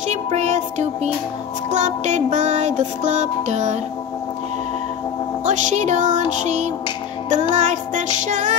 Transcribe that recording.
She prays to be sculpted by the sculptor. Oh, she don't see the lights that shine.